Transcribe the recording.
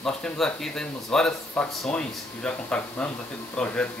Nós temos aqui, temos várias facções que já contactamos, aquele projeto.